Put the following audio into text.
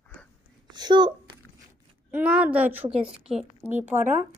Şunlar da çok eski bir para.